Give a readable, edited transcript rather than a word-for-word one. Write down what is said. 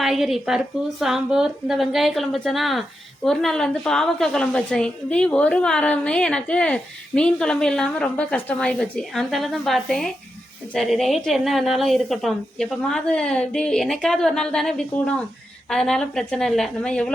காய்கறி பருப்பு, சாம்பார், இந்த வெங்காய குழம்பு வச்சேன்னா ஒரு நாள் வந்து பாவக்காய் குழம்பு வச்சேன். இப்படி ஒரு வாரமே எனக்கு மீன் குழம்பு இல்லாமல் ரொம்ப கஷ்டமாகி போச்சு. அந்தால தான் பார்த்தேன், சரி ரேட் என்ன வேணாலும் இருக்கட்டும், எப்போமாவது இப்படி என்னைக்காவது ஒரு நாள் தானே இப்படி கூடும், அதனால் பிரச்சனை இல்லை. நம்ம எவ்வளோ.